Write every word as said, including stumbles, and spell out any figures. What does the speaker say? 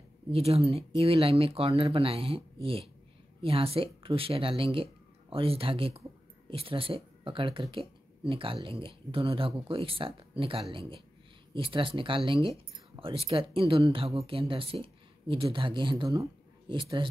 ये जो हमने ईविल आई में कॉर्नर बनाए हैं, ये यहाँ से क्रोशिया डालेंगे और इस धागे को इस तरह से पकड़ करके निकाल लेंगे। दोनों धागों को एक साथ निकाल लेंगे, इस तरह से निकाल लेंगे। और इसके बाद इन दोनों धागों के अंदर से ये जो धागे हैं दोनों इस तरह।